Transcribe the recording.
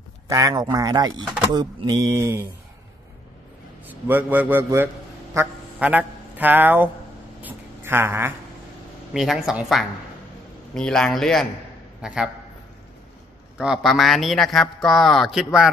กางออกมาได้อีกปึ๊บนี่ work work work work พักพนักเท้า ขา มีทั้งสองฝั่ง มีรางเลื่อนนะครับ ก็ประมาณนี้นะครับ ก็คิดว่า